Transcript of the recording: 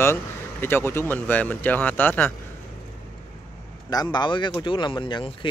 Lớn để cho cô chú mình về mình chơi hoa Tết ha. Đảm bảo với các cô chú là mình nhận khi.